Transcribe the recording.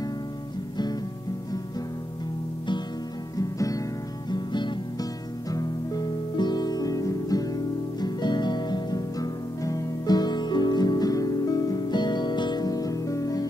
(no speech)